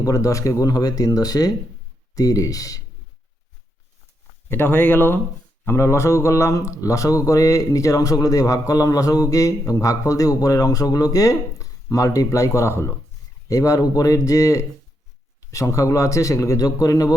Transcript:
উপরে 10কে গুণ হবে 3 10-এ 30। এটা হয়ে গেল। আমরা লসাগু করলাম, লসাগু করে নিচের অংশগুলো দিয়ে ভাগ করলাম লসাগুকে, এবং ভাগফল দিয়ে উপরের অংশগুলোকে মাল্টিপ্লাই করা হলো। এবার উপরের যে সংখ্যাগুলো আছে সেগুলোকে যোগ করে নেব।